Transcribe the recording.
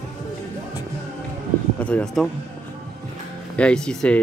Attendez un instant. Et là, ici, c'est